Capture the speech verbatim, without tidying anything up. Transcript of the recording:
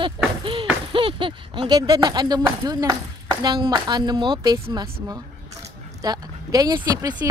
Ang ganda ng ano mo, June, ng, ng ma- ano mo, face mask mo. Da, ganyan si Priscilla.